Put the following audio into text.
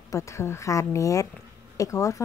Het gegarneerd. Ik hoor van.